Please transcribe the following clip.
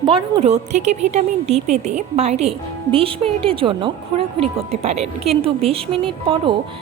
বরং রোদ থেকে ভিটামিন ডি পেতে বাইরে 20 মিনিটের জন্য ঘোরাঘুরি করতে পারেন, কিন্তু 20 মিনিট পরও।